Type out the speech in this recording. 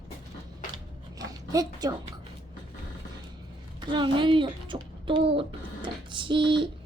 됐죠? 그러면 옆쪽도 똑같이.